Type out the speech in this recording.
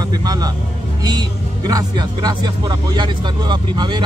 Guatemala. Y gracias, gracias por apoyar esta nueva primavera.